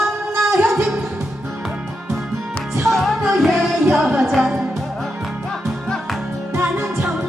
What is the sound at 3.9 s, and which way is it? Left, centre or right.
Music, centre.